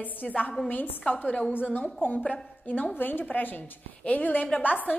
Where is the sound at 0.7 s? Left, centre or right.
Left.